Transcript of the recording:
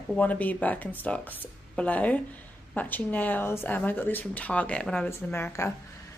Wannabe Birkenstocks below. Matching nails. I got these from Target when I was in America.